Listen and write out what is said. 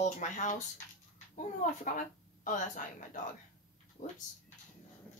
All over my house. Oh no, I forgot my... Oh, that's not even my dog. Whoops.